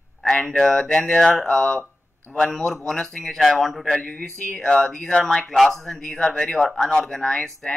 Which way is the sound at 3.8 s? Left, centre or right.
Centre.